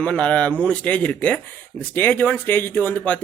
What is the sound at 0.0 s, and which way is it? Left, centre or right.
Speech, left.